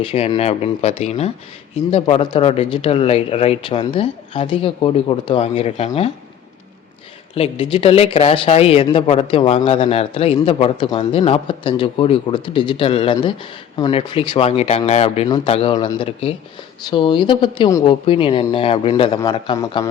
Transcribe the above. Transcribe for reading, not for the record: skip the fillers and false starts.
விஷயம் என்ன அப்படின்னு பார்த்தீங்கன்னா, இந்த படத்தோட டிஜிட்டல் ரைட்ஸ் வந்து அதிக கோடி கொடுத்து வாங்கியிருக்காங்க. லைக் டிஜிட்டலே கிராஷ் ஆகி எந்த படத்தையும் வாங்காத நேரத்தில் இந்த படத்துக்கு வந்து 45 கோடி கொடுத்து டிஜிட்டல்லேருந்து நம்ம நெட்ஃப்ளிக்ஸ் வாங்கிட்டாங்க அப்படின்னு தகவல் வந்திருக்கு. ஸோ இதை பற்றி உங்கள் ஒப்பீனியன் என்ன அப்படின்றத மறக்காமல் கமெண்ட்.